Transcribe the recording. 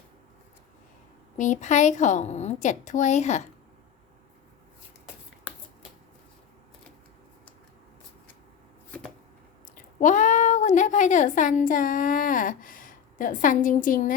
มีไพ่ของ7ถ้วยค่ะ ว้าวคุณได้ไพ่ The Sun จ้า The Sun จริงๆนะ